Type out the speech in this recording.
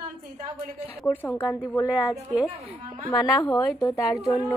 মকর সংক্রান্তি বলে আজকে মানা হয়, তো তার জন্য।